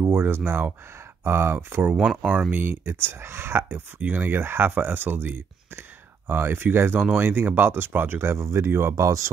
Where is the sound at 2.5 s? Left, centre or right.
Right.